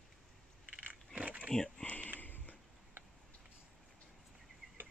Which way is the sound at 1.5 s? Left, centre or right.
Centre.